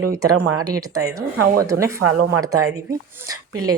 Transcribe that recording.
ಈ ಥರ ಮಾಡಿ ಇಡ್ತಾಯಿದ್ರು. ನಾವು ಅದನ್ನೇ ಫಾಲೋ ಮಾಡ್ತಾಯಿದ್ದೀವಿ. ಪಿಳ್ಳೆ.